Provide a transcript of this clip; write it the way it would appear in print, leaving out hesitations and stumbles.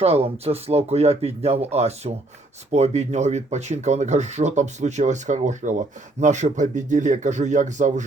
Шалом, це Славко, я підняв Асю з пообіднього відпочинку. Вона каже: "Що там случилось хорошего? Наши победили". Я кажу: "Як завжди".